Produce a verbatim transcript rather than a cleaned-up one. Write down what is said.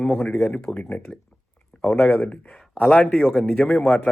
జగన్మోహన్ రెడ్డి గారిని పొగిడినట్లే, అవునా కదండి? అలాంటి ఒక నిజమే మాట్లాడు.